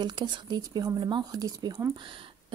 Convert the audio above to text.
الكاس خديت بهم الماء وخديت بهم.